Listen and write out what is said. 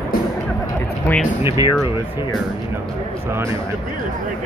It's Planet Nibiru is here, you know that. So anyway.